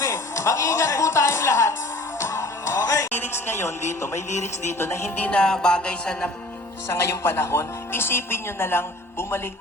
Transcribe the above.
Mag-ingat po tayong lahat. Okay. Lyrics ngayon dito, may lyrics dito na hindi na bagay sa ngayong panahon. Isipin nyo na lang, bumalik.